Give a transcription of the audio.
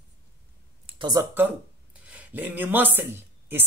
تذكروا، لأن muscle.